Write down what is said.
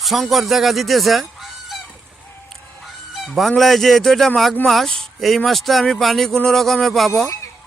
সংকট দেখা দিতেছে। বাংলায় যেহেতু এটা মাঘ মাস, এই মাসটা আমি পানি কোনো রকমে পাবো।